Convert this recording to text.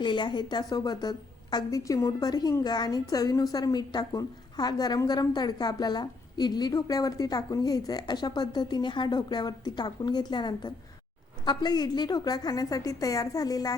आहे. त्यासोबतच अगदी चिमूटभर हिंग आणि चवीनुसार मीठ टाकून हा गरम गरम तडका आपल्याला इडली ढोकळ्यावरती टाकून घ्यायचा आहे. अशा पद्धतीने हा ढोकळ्यावरती टाकून घेतल्यानंतर आपला इडली ढोकळा खाण्यासाठी तयार झालेला आहे.